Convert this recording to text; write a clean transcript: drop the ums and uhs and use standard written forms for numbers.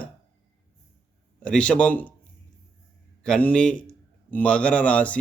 ரிஷபம், கன்னி, மகர ராசி.